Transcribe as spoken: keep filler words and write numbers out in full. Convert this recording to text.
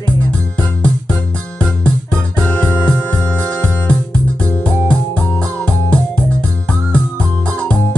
그래요.